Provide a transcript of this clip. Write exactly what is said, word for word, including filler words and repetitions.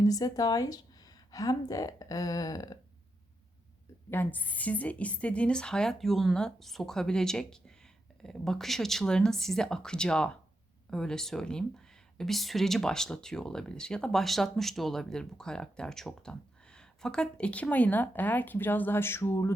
Dair hem de e, yani sizi istediğiniz hayat yoluna sokabilecek bakış açılarının size akacağı, öyle söyleyeyim, bir süreci başlatıyor olabilir ya da başlatmış da olabilir bu karakter çoktan. Fakat Ekim ayına eğer ki biraz daha şuurlu